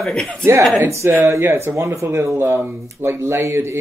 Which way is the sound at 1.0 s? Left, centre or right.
Right.